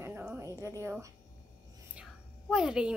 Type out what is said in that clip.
A video. Why did I